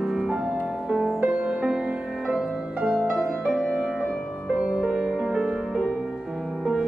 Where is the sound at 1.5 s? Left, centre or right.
Centre.